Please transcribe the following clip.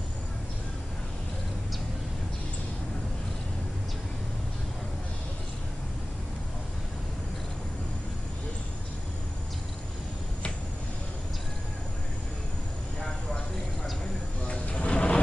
Yeah, so I think if I win this bud.